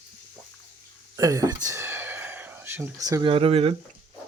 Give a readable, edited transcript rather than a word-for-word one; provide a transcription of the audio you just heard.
Evet. Şimdi kısa bir ara verelim.